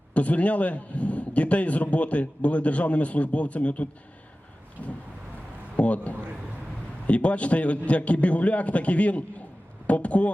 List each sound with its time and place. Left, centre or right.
0.1 s a man's voice: left
4.8 s vehicle: left
5.7 s a man's voice: left